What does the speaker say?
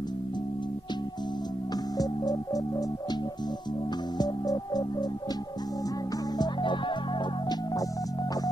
(no speech)